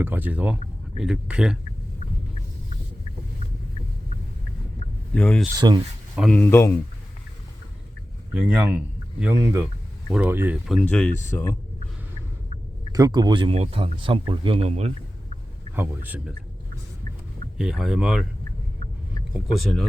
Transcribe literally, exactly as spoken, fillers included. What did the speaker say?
까지도 이렇게 열성, 안동, 영양, 영덕으로 이 번져 있어 겪어보지 못한 산불 경험을 하고 있습니다. 이 하회마을 곳곳에는.